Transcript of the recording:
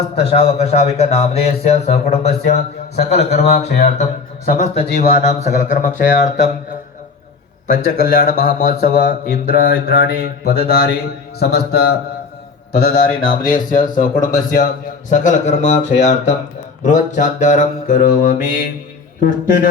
समस्त श्रावक श्राविक नामधेयस्य सहकुटुम्बस्य सकल कर्मक्षयार्थं समस्त जीवानां सकल कर्मक्षयार्थं पंचकल्याण महामहोत्सव इंद्र इंद्राणी पदधारी समस्त पदधारी नामधेयस्य सहकुटुम्बस्य सकल कर्मक्षयार्थं बृहच्छान्तारं करोमि।